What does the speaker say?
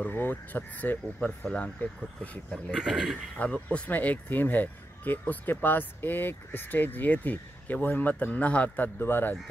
और वो छत से ऊपर फलांग के खुदकुशी कर लेता है। अब उसमें एक थीम है कि उसके पास एक स्टेज ये थी कि वो हिम्मत न हारता, दोबारा।